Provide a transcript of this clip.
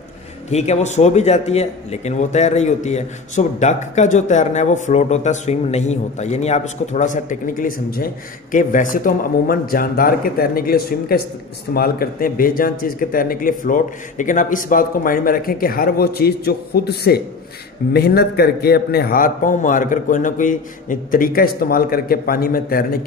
ठीक है, वो सो भी जाती है लेकिन वो तैर रही होती है। सो डक का जो तैरना है वो फ्लोट होता है, स्विम नहीं होता। यानी आप इसको थोड़ा सा टेक्निकली समझें कि वैसे तो हम अमूमन जानदार के तैरने के लिए स्विम का इस्तेमाल करते हैं, बेजान चीज़ के तैरने के लिए फ्लोट। लेकिन आप इस बात को माइंड में रखें कि हर वो चीज़ जो खुद से मेहनत करके अपने हाथ पांव मारकर कोई ना कोई तरीका इस्तेमाल करके पानी में तैरने।